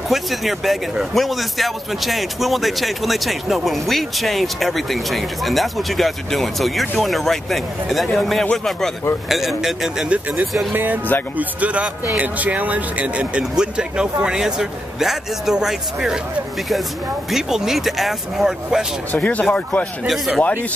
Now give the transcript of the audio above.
Quit sitting here begging, when will the establishment change? When will they change? When they change? No, when we change, everything changes. And that's what you guys are doing. So you're doing the right thing. And that young man, where's my brother? And this young man who stood up and challenged and wouldn't take no for an answer, that is the right spirit. Because people need to ask some hard questions. So here's a hard question. Yes, sir. Why do you